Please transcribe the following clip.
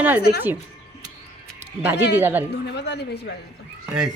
না দেখছি ভাজি দি তাড়াতাড়ি। ধনে পাতা বেশি ভালো। এই।